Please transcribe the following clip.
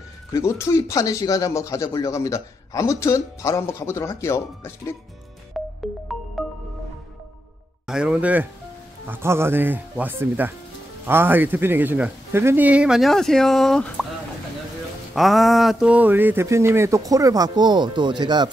그리고 투입하는 시간을 한번 가져보려고 합니다. 아무튼 바로 한번 가보도록 할게요. Let's get it. 아, 여러분들 아쿠아가든에 왔습니다. 아, 여기 대표님 계신가요? 대표님 안녕하세요. 아, 안녕하세요. 아, 또 우리 대표님의 또 콜을 받고 또 제가.